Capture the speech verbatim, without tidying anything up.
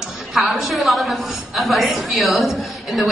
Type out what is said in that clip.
How I'm sure a lot of us, of us feel in the way.